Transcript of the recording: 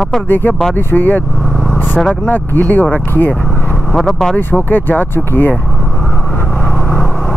पर देखिए बारिश हुई है, सड़क ना गीली हो रखी है, मतलब बारिश होके जा चुकी है।